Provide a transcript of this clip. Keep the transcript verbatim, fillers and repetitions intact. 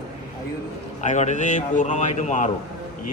ആയിക്കോട്ടെ, ഇത് പൂർണ്ണമായിട്ട് മാറും. ഈ.